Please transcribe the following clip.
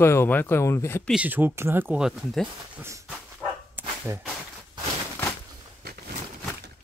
말까요? 오늘 햇빛이 좋긴 할 것 같은데. 네.